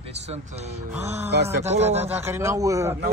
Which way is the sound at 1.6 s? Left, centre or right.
Right.